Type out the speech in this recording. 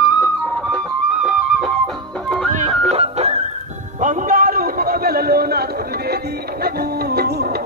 బంగారు కోవెలలో నా కొలువేది.